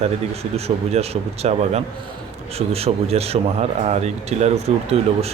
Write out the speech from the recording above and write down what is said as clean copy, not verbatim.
চারিদিকে শুধু সবুজ আর সবুজ চা বাগান, শুধু সবুজের সমাহার। আর এই টিলার উপরে উঠতে হইলে অবশ্যই।